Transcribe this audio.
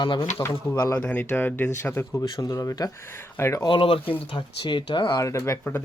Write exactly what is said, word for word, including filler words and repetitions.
বানাবেন তখন খুব ভালো লাগে। দেখেন এটা ড্রেসের সাথে খুবই সুন্দর হবে এটা। আর এটা অল ওভার কিন্তু থাকছে এটা। আর এটা ব্যাকপার্টটা।